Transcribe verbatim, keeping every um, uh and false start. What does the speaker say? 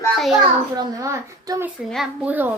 자, 여러분, 그러면 좀 있으면 무서워.